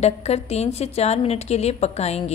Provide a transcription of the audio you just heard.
ढककर 3 से 4 मिनट के लिए पकाएंगे।